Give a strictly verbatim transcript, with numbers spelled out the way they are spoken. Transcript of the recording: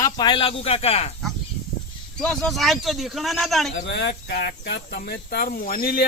આ પાય લાગુ કાકા. ચો છો સાહેબ, તો દેખાણા ના તાણે. અરે કાકા, તમે તાર મોની લે.